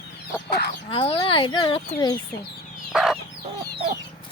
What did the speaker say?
আল্লাহ, এটা রক্ত বেরোচ্ছে।